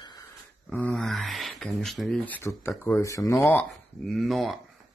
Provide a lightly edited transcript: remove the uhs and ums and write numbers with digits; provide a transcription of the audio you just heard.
Ай, конечно, видите, тут такое все. Но!